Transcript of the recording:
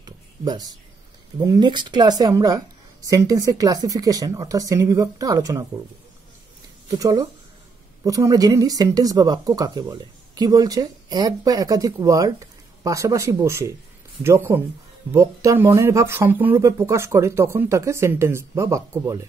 ব্যাস। এবং নেক্সট ক্লাসে আমরা সেন্টেন্সের ক্লাসিফিকেশন অর্থাৎ শ্রেণীবিভাগটা আলোচনা করব। তো চলো প্রথমে আমরা জেনে নিই সেন্টেন্স বা বাক্য কাকে বলে। কি বলছে? এক বা একাধিক ওয়ার্ড পাশাপাশি বসে যখন বক্তার মনের ভাব সম্পূর্ণরূপে প্রকাশ করে তখন তাকে সেন্টেন্স বা বাক্য বলে।